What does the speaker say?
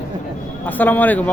আসসালামু আলাইকুম।